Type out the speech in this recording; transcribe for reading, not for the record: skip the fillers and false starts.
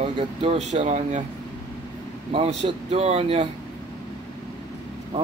I got the door shut on you. Mama shut the door on you.